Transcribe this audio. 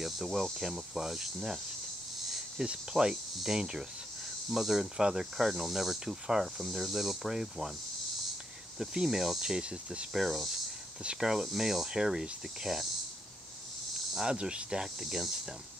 Of the well-camouflaged nest. His plight dangerous. Mother and father cardinal never too far from their little brave one. The female chases the sparrows. The scarlet male harries the cat. Odds are stacked against them.